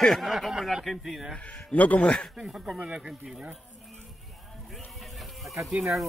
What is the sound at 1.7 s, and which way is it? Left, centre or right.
Speech, left.